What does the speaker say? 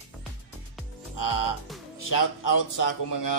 Shout out sa akong mga